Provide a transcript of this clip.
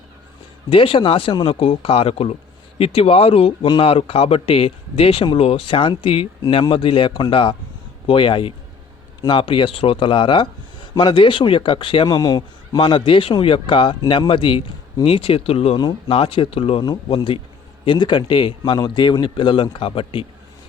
దేశ నాశనమునకు కారకులు. ఇట్టివారు ఉన్నారు కాబట్టే దేశంలో శాంతి నెమ్మది లేకుండా పోయాయి. నా ప్రియ శ్రోతలారా, మన దేశం యొక్క క్షేమము, మన దేశం యొక్క నెమ్మది నీ చేతుల్లోనూ నా చేతుల్లోనూ ఉంది. ఎందుకంటే మనం దేవుని పిల్లలం కాబట్టి.